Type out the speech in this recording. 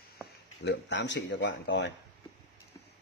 Lượm 8 xị cho các bạn coi.